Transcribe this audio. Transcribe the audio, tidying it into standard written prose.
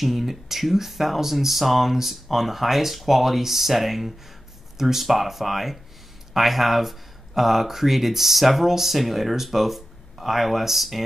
2,000 songs on the highest quality setting through Spotify. I have created several simulators, both iOS.